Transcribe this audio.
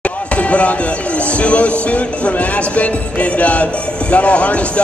Austin put on the sumo suit from Aspen and got all harnessed up.